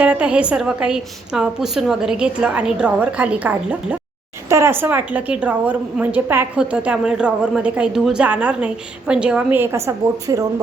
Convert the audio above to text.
तर आता हे सर्व काही पुसून वगैरे घेतलं आणि ड्रॉवर खाली काढलं. तर असं वाटलं की ड्रॉवर म्हणजे पॅक होतं, त्यामुळे ड्रॉवरमध्ये काही धूळ जाणार नाही. पण जेव्हा मी एक असा बोट फिरवून.